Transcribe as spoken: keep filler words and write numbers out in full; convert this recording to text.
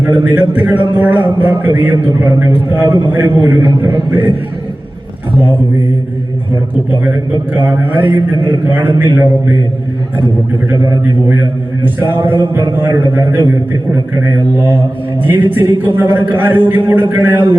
ഞങ്ങൾ നിലത്ത് കിടന്നോളാം ബാഖവി എന്ന് പറഞ്ഞ ഉസ്താദുമാര് പോലും ഉണ്ട് റബ്ബേ. അല്ലാഹുവേ, അവർക്ക് പകരം വെക്കാൻ ആരെയും ഞങ്ങൾ കാണുന്നില്ല റബ്ബേ. അതുകൊണ്ട് വിട പറഞ്ഞു പോയ മുശാവറ മെമ്പർമാരുടെ ദർജ ഉയർത്തി കൊടുക്കണേ അല്ലാ. ജീവിച്ചിരിക്കുന്നവർക്ക് ആരോഗ്യം കൊടുക്കണേ അല്ലാ.